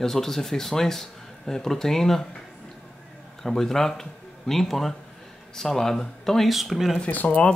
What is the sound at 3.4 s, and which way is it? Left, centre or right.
Speech, centre.